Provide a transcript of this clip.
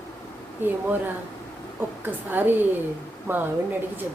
ఏమోరా, ఒక్కసారి మా ఆవిడని అడిగి.